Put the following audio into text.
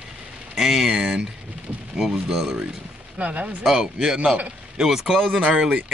And what was the other reason? No, that was it. Oh, yeah, no. It was closing early.